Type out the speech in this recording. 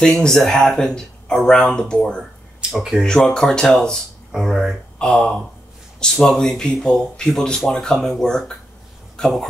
Things that happened around the border. Okay. Drug cartels. All right. Smuggling people. People just want to come and work, come across.